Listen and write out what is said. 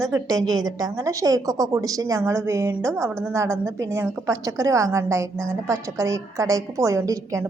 കിട്ടുകയും ചെയ്തിട്ട്. അങ്ങനെ ഷേക്കൊക്കെ കുടിച്ച് ഞങ്ങൾ വീണ്ടും അവിടുന്ന് നടന്ന് പിന്നെ ഞങ്ങൾക്ക് പച്ചക്കറി വാങ്ങാനുണ്ടായിരുന്നു. അങ്ങനെ പച്ചക്കറി കടയ്ക്ക് പോയോണ്ടിരിക്കുകയാണ്.